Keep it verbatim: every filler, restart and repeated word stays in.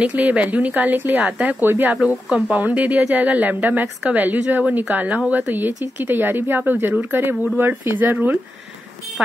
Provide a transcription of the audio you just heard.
के लिए वैल्यू निकालने के लिए आता है। कोई भी आप लोगों को कंपाउंड दे दिया जाएगा, लैम्डा मैक्स का वैल्यू जो है वो निकालना होगा, तो ये चीज की तैयारी भी आप लोग जरूर करें। Woodward Fisher rule.